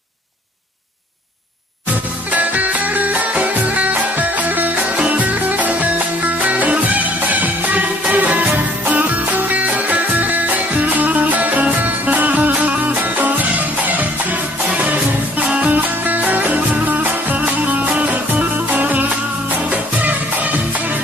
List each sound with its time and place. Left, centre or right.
2.3 s music: right